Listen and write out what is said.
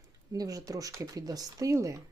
Вони вже трошки підостили.